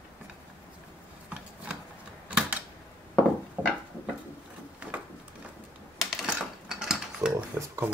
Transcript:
So, jetzt bekommen